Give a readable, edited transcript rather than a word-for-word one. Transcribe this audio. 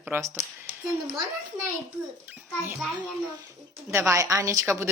Просто. Це не можна з нею бути. Давай, Анічка буде.